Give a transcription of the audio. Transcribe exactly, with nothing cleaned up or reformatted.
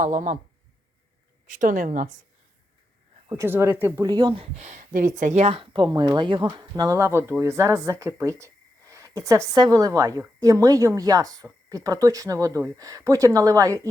Мам. Що не в нас? Хочу зварити бульйон. Дивіться, я помила його, налила водою. Зараз закипить. І це все виливаю. І мию м'ясо під проточною водою. Потім наливаю.